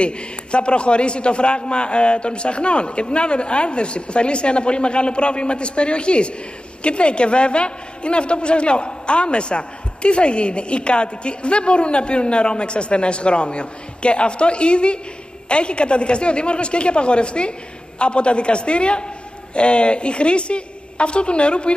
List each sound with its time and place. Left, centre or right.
0.0 s a man's voice: left